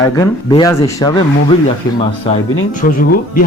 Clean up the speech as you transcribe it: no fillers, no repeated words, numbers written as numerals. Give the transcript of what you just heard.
Yaygın beyaz eşya ve mobilya firması sahibinin çocuğu bir.